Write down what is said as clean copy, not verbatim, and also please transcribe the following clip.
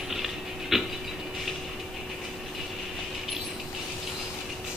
(no speech)